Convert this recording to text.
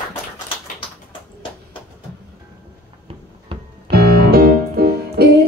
It